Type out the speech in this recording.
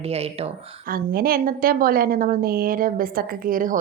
റെഡിയായിട്ടോ. അങ്ങനെ എന്നത്തെ പോലെ തന്നെ നമ്മൾ നേരെ ബസ്സൊക്കെ കയറി.